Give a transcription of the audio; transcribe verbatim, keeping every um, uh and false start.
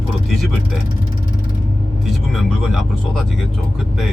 앞으로 뒤집을 때, 뒤집으면 물건이 앞으로 쏟아지겠죠. 그때.